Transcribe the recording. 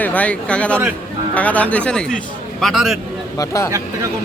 ভাই, কাকা দাম দিয়েছে নাকি? বাটা রেট। বাটা। 1 টাকা কম।